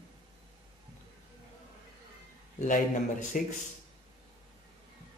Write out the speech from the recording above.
Line number 6.